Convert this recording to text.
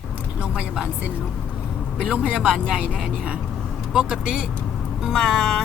โรงพยาบาลเซนต์ลุค เป็นโรงพยาบาลใหญ่เด้อันนี้ค่ะ ปกติมา